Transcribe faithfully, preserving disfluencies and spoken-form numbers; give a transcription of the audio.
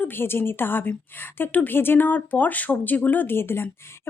ভেজে নিতে হবে। তো একটু ভেজে নেওয়ার পর সবজিগুলো দিয়ে দিলাম।